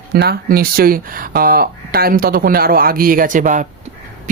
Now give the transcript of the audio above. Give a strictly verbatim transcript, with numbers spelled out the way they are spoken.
না, নিশ্চয়ই টাইম ততক্ষণে আরও আগিয়ে গেছে বা।